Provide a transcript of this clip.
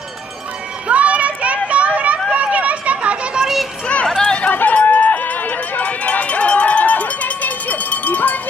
ゴールチェッカーフラッグを受けましたカテゴリー2、カテゴリー2優勝を決めました周平選手、日本。